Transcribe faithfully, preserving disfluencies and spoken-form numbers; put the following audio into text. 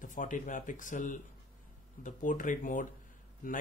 The forty-eight megapixel, the portrait mode,